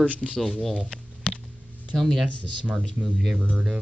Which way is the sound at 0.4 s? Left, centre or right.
Centre.